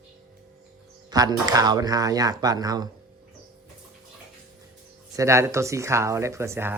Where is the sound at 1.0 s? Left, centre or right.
Centre.